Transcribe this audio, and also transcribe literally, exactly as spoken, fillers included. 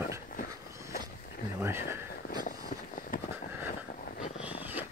But anyway.